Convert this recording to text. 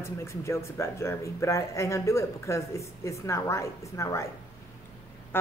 To make some jokes about Jeremy, but I ain't gonna do it because it's not right. It's not right.